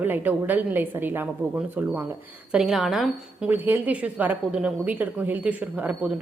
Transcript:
லைட்டாக உடல்நிலை சரியில்லாமல் போகும்னு சொல்லுவாங்க, சரிங்களா? ஆனால் உங்களுக்கு ஹெல்த் இஷ்யூஸ் வரப்போகுதுன்னு, உங்கள் வீட்டில் இருக்கும் ஹெல்த் இஷ்யூஸ் வரப்போகுதுன்ற.